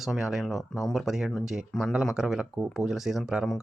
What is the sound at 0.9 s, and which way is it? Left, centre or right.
Speech, centre.